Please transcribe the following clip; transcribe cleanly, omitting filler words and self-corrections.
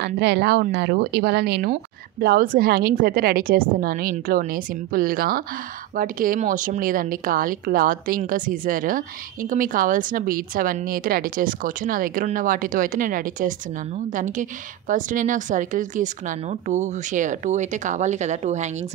అందరూ ఎలా ఉన్నారు? ఇవాళ నేను బ్లౌజ్ హ్యాంగింగ్స్ అయితే రెడీ చేస్తున్నాను ఇంట్లోనే సింపుల్గా. వాటికి ఏం అవసరం లేదండి, ఖాళీ క్లాత్ ఇంకా సిజర్, ఇంకా మీకు కావాల్సిన బీడ్స్ అవన్నీ అయితే రెడీ చేసుకోవచ్చు. నా దగ్గర ఉన్న వాటితో అయితే నేను రెడీ చేస్తున్నాను. దానికి ఫస్ట్ నేను ఒక సర్కిల్ తీసుకున్నాను. టూ అయితే కావాలి కదా, టూ హ్యాంగింగ్స్.